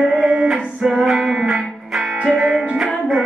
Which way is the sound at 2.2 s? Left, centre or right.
Right.